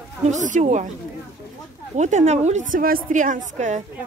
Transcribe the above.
Ну все. Вот она, улица Вастрянская.